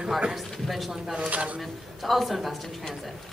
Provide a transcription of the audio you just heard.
Partners, the provincial and federal government, to also invest in transit.